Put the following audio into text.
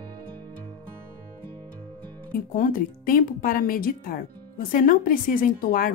Encontre tempo para meditar. Você não precisa entoar